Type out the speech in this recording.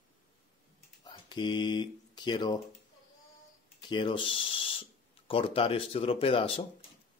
Aquí quiero cortar este otro pedazo.